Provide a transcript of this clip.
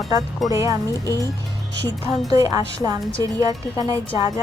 হঠাৎ করে আমি এই সিদ্ধান্তে আসলাম যে রিয়ার ঠিকানায় যা যা।